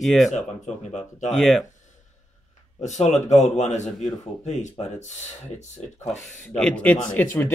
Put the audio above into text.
Itself. I'm talking about the dial. Yeah. The solid gold one is a beautiful piece, but it costs double the money. It's